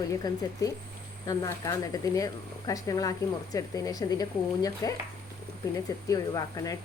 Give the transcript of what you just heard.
തൊലിയൊക്കെ ഒന്ന് ചെത്തി നന്നാക്കാം. എന്നിട്ട് ഇതിനെ കഷ്ണങ്ങളാക്കി മുറിച്ചെടുത്തതിന് ശേഷം ഇതിന്റെ കൂഞ്ഞൊക്കെ പിന്നെ ചെത്തി ഒഴിവാക്കണം.